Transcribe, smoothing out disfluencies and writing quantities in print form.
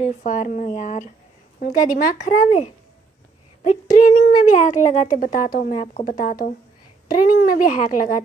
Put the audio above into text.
Fire में यार, उनका दिमाग खराब है भाई। ट्रेनिंग में भी हैक लगाते, बताता हूँ मैं आपको, बताता हूँ, ट्रेनिंग में भी हैक लगाते।